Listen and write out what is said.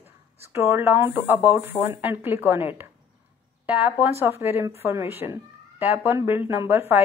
Scroll down to About Phone and click on it. Tap on Software Information. Tap on build number.